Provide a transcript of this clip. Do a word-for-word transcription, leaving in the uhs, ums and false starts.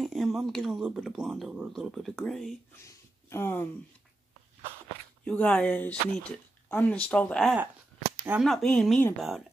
And I'm getting a little bit of blonde over a little bit of gray. Um, you guys need to uninstall the app. And I'm not being mean about it.